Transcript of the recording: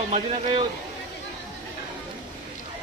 Madi na kayo.